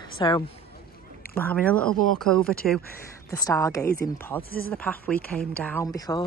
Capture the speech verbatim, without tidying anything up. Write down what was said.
So we're having a little walk over to the stargazing pods. This is the path we came down before.